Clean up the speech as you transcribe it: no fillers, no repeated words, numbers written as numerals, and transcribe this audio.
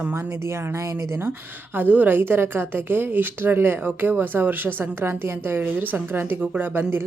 ಸಮ್ಮಾನ್ ನಿಧಿಯ ಹಣ ಏನಿದೆನೋ ಅದು ರೈತರ ಖಾತೆಗೆ ಇಷ್ಟರಲ್ಲೇ, ಓಕೆ, ಹೊಸ ವರ್ಷ ಸಂಕ್ರಾಂತಿ ಅಂತ ಹೇಳಿದರು, ಸಂಕ್ರಾಂತಿಗೂ ಕೂಡ ಬಂದಿಲ್ಲ.